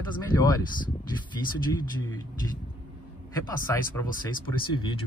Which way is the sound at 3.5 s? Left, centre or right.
Centre.